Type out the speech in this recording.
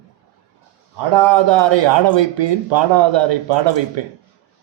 ஆடாதாரை ஆட வைப்பேன், பாடாதாரை பாட வைப்பேன்.